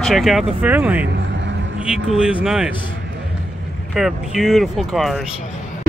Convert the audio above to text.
Check out the Fairlane. Equally as nice. Pair of beautiful cars.